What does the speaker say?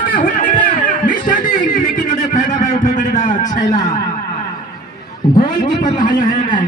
लेकिन उन्हें फायदा बाय उठो दड़ेदा छैला गोलकीपर रहा है।